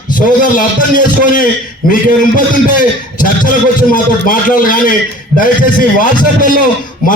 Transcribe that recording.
సోదరులు అర్థం చేసుకొని మీకేమైనా ఇబ్బంది ఉంటే చర్చలకు వచ్చి మాతో మాట్లాడాలి. కానీ దయచేసి వాట్సాప్లలో.